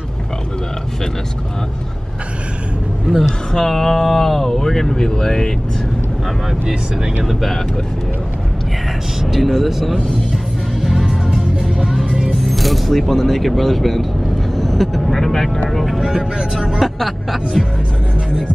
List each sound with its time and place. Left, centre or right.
3.5 s speech: centre
7.4 s speech: centre
9.2 s speech: centre
10.8 s music: centre
12.4 s speech: centre
16.0 s speech: centre
16.5 s speech: centre